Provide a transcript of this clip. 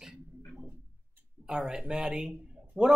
All right, Maddie. What